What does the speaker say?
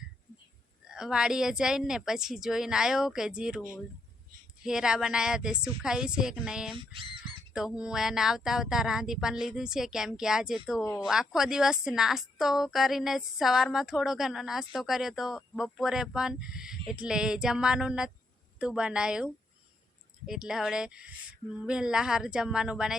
વાડીએ જઈને પછી જોઈને આવ્યો કે જીરું હેરા બનાવ્યા તે સુખાયું છે કે નહીં એમ. તો હું એને આવતા આવતા રાંધી પણ લીધું છે, કેમ કે આજે તો આખો દિવસ નાસ્તો કરીને, સવારમાં થોડો ઘણો નાસ્તો કર્યો તો બપોરે પણ, એટલે જમવાનું નહોતું બનાવ્યું. એટલે હવે વહેલા હાર જમવાનું બનાવી.